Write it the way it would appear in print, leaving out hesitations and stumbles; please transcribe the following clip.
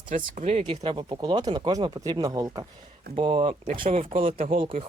30 кролів, яких треба поколоти, на кожного потрібна голка. Бо якщо ви вколите голкою